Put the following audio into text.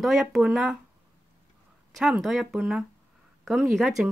多一半啦，差唔多一半啦。咁而家剩。